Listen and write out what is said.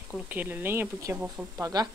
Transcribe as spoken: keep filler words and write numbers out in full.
Coloquei ele lenha porque a avó falou pagar.